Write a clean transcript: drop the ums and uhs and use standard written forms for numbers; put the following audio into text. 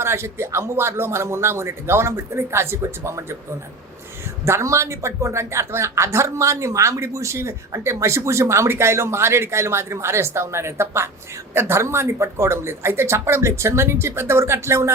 పరాశక్తి అమ్మవారిలో మనం ఉన్నాము అనేటి గవనం పెట్టుకుని కాశీకి వచ్చి పొమ్మని చెప్తున్నాను. ధర్మాన్ని పట్టుకోండి అంటే అర్థమైన అధర్మాన్ని మామిడి పూసి అంటే మసిపూసి మామిడికాయలు మారేడికాయలు మాదిరి మారేస్తూ ఉన్నారే తప్ప అంటే ధర్మాన్ని పట్టుకోవడం లేదు. అయితే చెప్పడం లేదు, చిన్న నుంచి పెద్ద వరకు అట్లే ఉన్నారు.